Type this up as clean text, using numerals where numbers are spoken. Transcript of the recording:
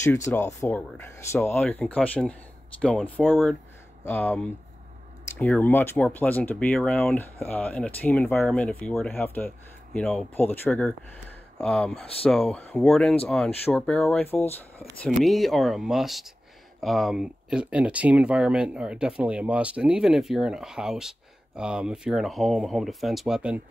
Shoots it all forward. So all your concussion is going forward. You're much more pleasant to be around in a team environment if you were to have to, you know, pull the trigger. So Wardens on short barrel rifles, to me, are a must. In a team environment, are definitely a must. And even if you're in a house, if you're in a home defense weapon.